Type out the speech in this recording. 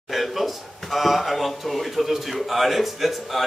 Help us. I want to introduce to you Alex. That's